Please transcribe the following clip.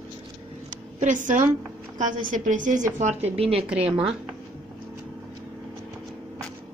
Presăm ca să se preseze foarte bine crema.